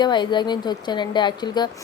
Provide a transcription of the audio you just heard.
వైజాగ్ నుంచి వచ్చానండి. యాక్చువల్గా.